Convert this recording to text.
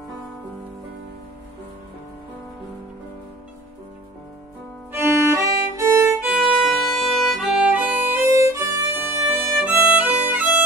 (no speech)